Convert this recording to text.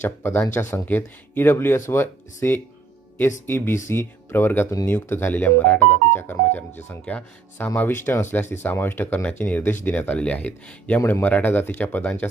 पदांच्या संख्येत EWS व SEBC प्रवर्गातून नियुक्त झालेल्या मराठा जातीच्या कर्मचाऱ्यांची संख्या समाविष्ट नसल्यास ती समाविष्ट करण्याचे निर्देश देण्यात आलेले आहेत. यामुळे मराठा जातीच्या पदांच्या